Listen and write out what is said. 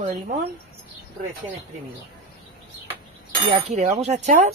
De limón recién exprimido. Y aquí le vamos a echar.